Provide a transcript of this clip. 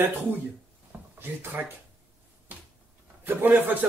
La trouille. J'ai le trac. C'est la première fois que ça.